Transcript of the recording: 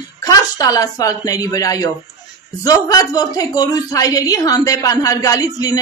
քարշ տալ ասֆալտների վրայով։ Զոհված որդեկորույս հայրերի հանդեպ անհարգալից լինել։